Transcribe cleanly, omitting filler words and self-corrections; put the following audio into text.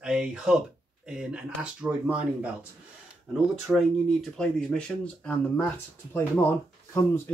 a hub in an asteroid mining belt. And all the terrain you need to play these missions and the mat to play them on comes